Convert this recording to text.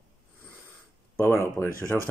Pues bueno, pues si os ha gustado.